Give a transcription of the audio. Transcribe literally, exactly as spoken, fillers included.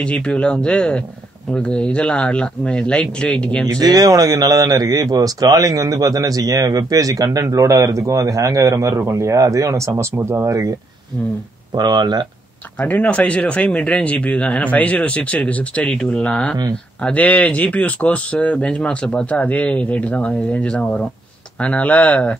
ஜிபியூல வந்து உங்களுக்கு இதெல்லாம் ஆடலாம், light weight games. இதுவே உனக்கு நல்லா தானே இருக்கு. இப்போ ஸ்க்ராலிங் வந்து பார்த்தோன்னு வச்சுக்கேன், webpage content load ஆகிறதுக்கும் அது ஹேங் ஆகிற மாதிரி இருக்கும் இல்லையா, அதுவே உனக்கு செம்ம ஸ்மூத்தாக தான் இருக்கு. ம் பரவாயில்ல. Adreno five zero five mid range G P U தான். ஏன்னா five zero six இருக்குது சிக்ஸ் தேர்ட்டி டூலாம். ம். அதே GPU scores bench மார்க்ஸில் பார்த்தா அதே ரேட்டு தான், ரேஞ்சு தான் வரும். அதனால.